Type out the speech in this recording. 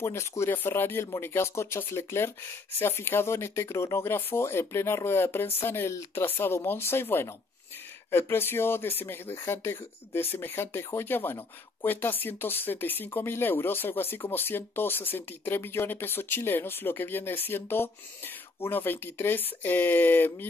En Escudería Ferrari, el monegasco Charles Leclerc se ha fijado en este cronógrafo en plena rueda de prensa en el trazado Monza y bueno, el precio de semejante joya, bueno, cuesta 165.000 euros, algo así como 163 millones de pesos chilenos, lo que viene siendo unos 23 mil.